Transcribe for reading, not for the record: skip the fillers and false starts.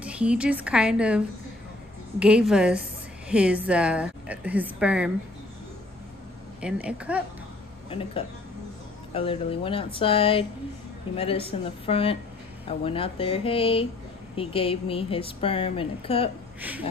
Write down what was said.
He just kind of gave us his sperm in a cup. In a cup. I literally went outside. He met us in the front. I went out there, hey, he gave me his sperm in a cup.